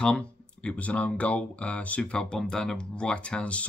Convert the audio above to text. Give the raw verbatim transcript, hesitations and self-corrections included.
Come. It was an own goal. Uh, Coufal bombed down the right-hand side.